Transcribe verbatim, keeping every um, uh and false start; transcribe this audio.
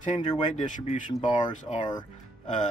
Tinger weight distribution bars are uh,